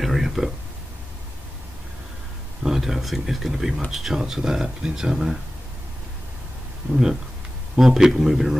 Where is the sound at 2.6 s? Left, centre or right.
Centre.